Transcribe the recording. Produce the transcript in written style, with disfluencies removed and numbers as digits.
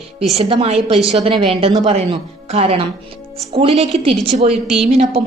വിശദമായ പരിശോധന വേണ്ടെന്ന് പറയുന്നു. കാരണം സ്കൂളിലേക്ക് തിരിച്ചുപോയി ടീമിനൊപ്പം.